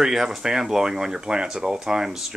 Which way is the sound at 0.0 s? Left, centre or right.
Centre.